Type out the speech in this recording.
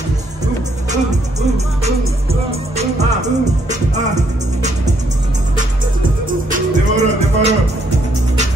Demorou, demorou.